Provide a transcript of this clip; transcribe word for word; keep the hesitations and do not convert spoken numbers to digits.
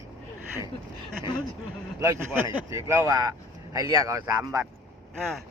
เราสิบ่ให้สึกเราว่า ให้เรียกเอาสามวัด อ่า